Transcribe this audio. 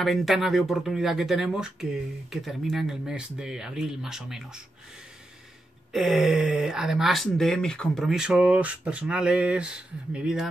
Ventana de oportunidad que tenemos que termina en el mes de abril más o menos. Además de mis compromisos personales, mi vida,